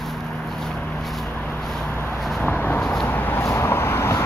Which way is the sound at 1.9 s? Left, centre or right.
Left.